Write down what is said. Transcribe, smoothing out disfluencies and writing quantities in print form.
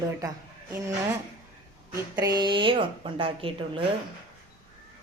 കേട്ടോ. ഇന്ന് ഇത്രയേ ഉണ്ടാക്കിയിട്ടുള്ളൂ.